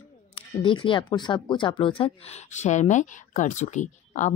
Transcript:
देख लिया आपको सब कुछ आप लोगों के साथ शेयर मैं कर चुकी। अब।